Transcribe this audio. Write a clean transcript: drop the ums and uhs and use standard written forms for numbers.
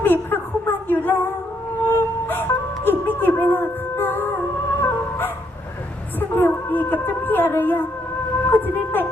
มีพระคุมันอยู่แล้ว อีกไม่กี่เวลาข้างหน้า ฉันเรวดีกับเจ้าพี่อารยัน ก็จะได้แต่ง